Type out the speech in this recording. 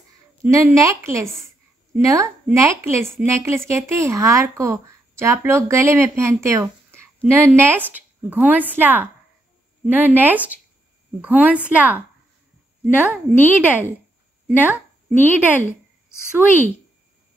न नेकलेस, न necklace, necklace कहते हैं हार को जो आप लोग गले में पहनते हो। न नेस्ट घोंसला, न नेस्ट घोंसला। न नीडल, न नीडल सुई।